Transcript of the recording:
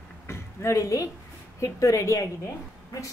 ನೋಡಿ, ಇಲ್ಲಿ ಹಿಟ್ಟು ರೆಡಿಯಾಗಿದೆ. ನೆಕ್ಸ್ಟ್.